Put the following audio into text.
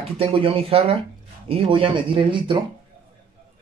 Aquí tengo yo mi jarra y voy a medir el litro.